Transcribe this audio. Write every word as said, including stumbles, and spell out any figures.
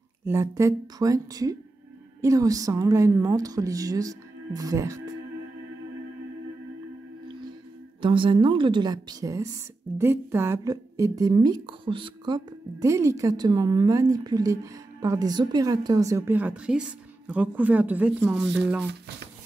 La tête pointue, il ressemble à une mante religieuse verte. Dans un angle de la pièce, des tables et des microscopes délicatement manipulés par des opérateurs et opératrices recouverts de vêtements blancs.